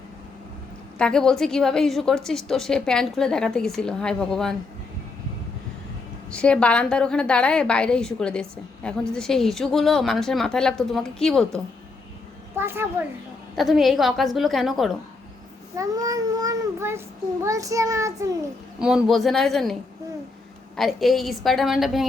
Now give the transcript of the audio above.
তাকে বলছি কিভাবে হিসু করছিস, তো সে প্যান্ট খুলে দেখাতে গেছিল। হায় ভগবান, সে বারান্দার ওখানে দাঁড়ায় বাইরে হিসু করে দিয়েছে। এখন যদি সেই হিসুগুলো মানুষের মাথায় লাগতো তোমাকে কি বলতো? কথা বলবো। তা তুমি এই অকাজগুলো কেন করো? না, মন মন বলছে আমার জন্য। মন বোঝে না ওই জন্যে। হুম। আর এই স্পাইডারম্যানটা ভেঙে।